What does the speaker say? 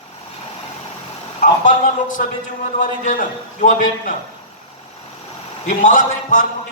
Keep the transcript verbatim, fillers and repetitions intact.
आपण लोकसभेची उमेदवारी देणं किंवा भेटणं ही मला तरी फार मोठी.